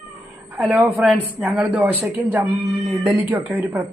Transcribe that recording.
hello friends, ഞങ്ങൾ ദോശയ്ക്കും ഇഡലിക്കും ഒക്കെ ഒരു